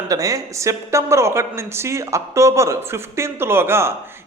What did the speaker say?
వెంటనే సెప్టెంబర్ 1 నుంచి అక్టోబర్ 15 లోగా.